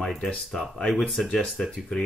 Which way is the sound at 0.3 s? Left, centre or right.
Centre.